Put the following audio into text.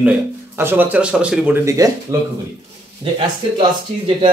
নির্ণয়। আসো বাচ্চারা, সরাসরি বোর্ডের দিকে লক্ষ্য করি যে আজকের ক্লাসটি যেটা।